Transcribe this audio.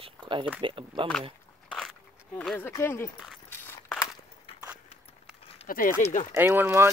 Quite a bit of bummer. Oh, there's the candy. I tell you, go. Anyone want?